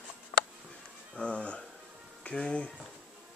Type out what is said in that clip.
Okay.